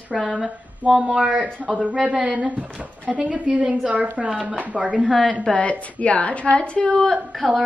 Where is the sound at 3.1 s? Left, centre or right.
Right.